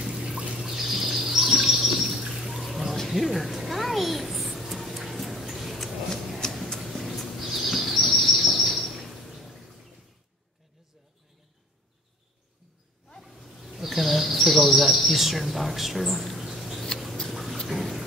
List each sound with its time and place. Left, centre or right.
0.0 s trickle: centre
0.6 s bird: centre
1.6 s chirp: centre
2.3 s a sound: centre
6.8 s bird vocalization: centre
8.8 s a sound: centre
13.2 s bird: centre
15.0 s speech: centre
17.3 s a sound: centre